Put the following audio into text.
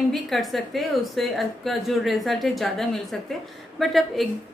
भी कर सकते हैं, उससे आपका जो रिजल्ट है ज़्यादा मिल सकते हैं। बट आप एक